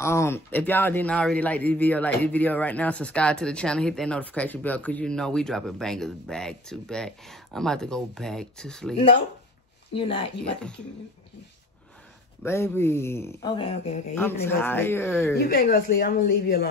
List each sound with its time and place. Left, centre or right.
0.0 s a man's voice: centre
8.9 s speech: centre
12.4 s speech: centre
14.1 s speech: centre
15.3 s speech: left